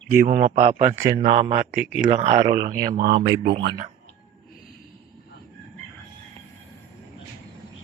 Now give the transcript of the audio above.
Di mo mapapansin mga kamatik, ilang araw lang yan mga may bunga na.